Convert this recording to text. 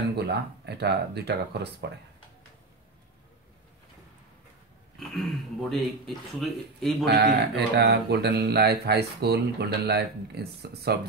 গুলা এটা 2 টাকা খরচ পড়ে। বডি শুধু এই বডি? এটা Golden Life High School, Golden Life soft.